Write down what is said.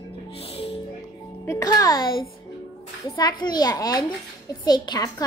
Because it's actually an end. It's a CapCut.